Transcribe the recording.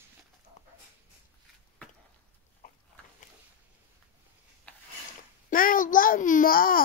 No, one more.